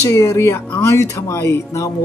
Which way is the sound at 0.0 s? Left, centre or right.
Left.